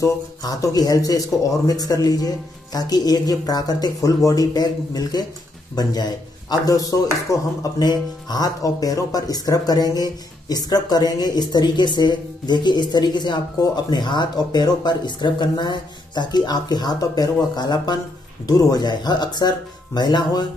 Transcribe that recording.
तो हाथों की हेल्प से इसको और मिक्स कर लीजिए ताकि एक ये प्राकृतिक full body pack मिलके बन जाए। अब दोस्तों इसको हम अपने हाथ और पैरों पर स्क्रब करेंगे। स्क्रब करेंगे इस तरीके से। देखिए इस तरीके से आपको अपने हाथ और पैरों पर स्क्रब करना है ताकि आपके हाथ और पैरों का कालापन दूर हो जाए। हाँ, अक्सर महिला हो।